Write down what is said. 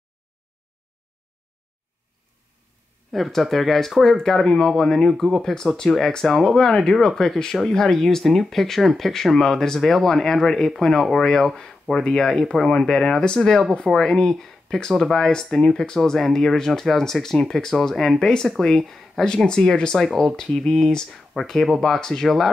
Hey, what's up there, guys? Corey here with Gotta Be Mobile and the new Google Pixel 2 XL. And what we want to do real quick is show you how to use the new picture-in-picture mode that is available on Android 8.0 Oreo or the 8.1 beta. Now, this is available for any Pixel device, the new Pixels and the original 2016 Pixels. And basically, as you can see here, just like old TVs or cable boxes, you're allowed